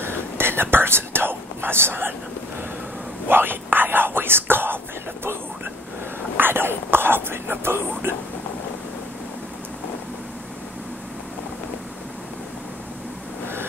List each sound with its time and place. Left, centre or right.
0.0 s whispering: right
3.3 s whispering: right
6.3 s speech: right